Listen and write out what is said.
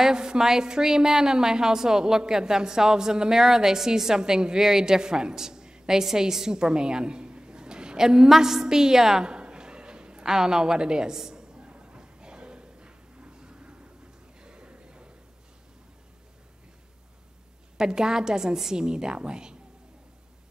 If my three men in my household look at themselves in the mirror, they see something very different. They say Superman. It must be a, I don't know what it is. But God doesn't see me that way.